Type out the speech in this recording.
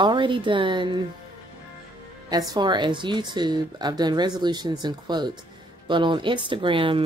Already done, as far as YouTube, I've done resolutions and quotes, but on Instagram,